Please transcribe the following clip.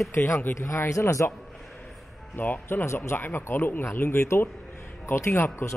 Thiết kế hàng ghế thứ hai rất là rộng. Đó, rất là rộng rãi và có độ ngả lưng ghế tốt, có thích hợp cửa.